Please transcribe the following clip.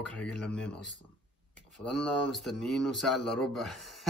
بكر هيجي لنا منين أصلا؟ فضلنا مستنيينه ساعة الا ربع.